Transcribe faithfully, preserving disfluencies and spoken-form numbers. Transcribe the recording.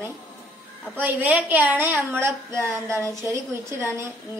അപ്പൊ ഇവയൊക്കെയാണ് നമ്മളെ എന്താണ് ചെടി കുഴിച്ചിടാൻ.